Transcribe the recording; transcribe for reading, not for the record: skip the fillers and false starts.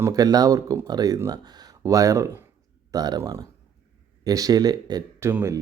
നമുക്കെല്ലാവർക്കും അറിയുന്ന വൈറൽ താരമാണ്. ഏഷ്യയിലെ ഏറ്റവും വലിയ.